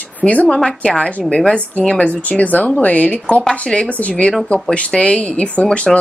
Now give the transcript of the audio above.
Fiz uma maquiagem bem basiquinha, mas utilizando ele. Compartilhei, vocês viram que eu postei e fui mostrando.